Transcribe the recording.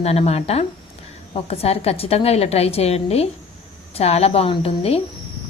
అన్నమాట. ఒక్కసారి ఖచ్చితంగా ఇలా ట్రై చేయండి, చాలా బాగుంటుంది.